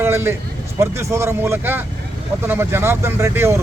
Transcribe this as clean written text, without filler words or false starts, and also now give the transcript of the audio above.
ಸ್ಪರ್ಧಿಸುವುದರ ಮೂಲಕ ಮತ್ತು ನಮ್ಮ ಜನಾರ್ದನ್ ರೆಡ್ಡಿ ಅವರು.